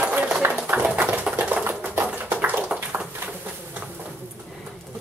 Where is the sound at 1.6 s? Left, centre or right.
Right.